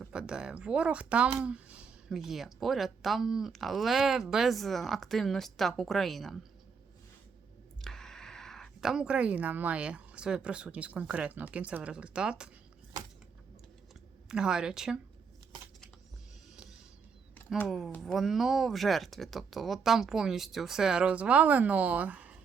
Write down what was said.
Випадає. Ворог там є, поряд там, але без активності. Так, Україна. Там Україна має свою присутність конкретно, кінцевий результат. Гаряче. Ну, воно в жертві. Тобто, от там повністю все розвалено.